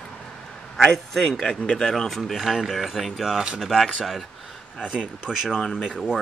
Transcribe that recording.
I think I can get that on from behind there, I think, from the backside. I think I can push it on and make it work.